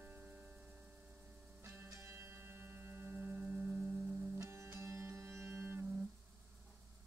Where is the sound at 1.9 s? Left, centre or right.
Right.